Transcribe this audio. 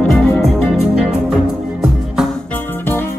(no speech)